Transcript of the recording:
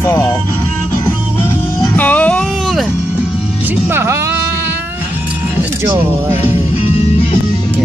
Fall. Old, she's my heart and joy.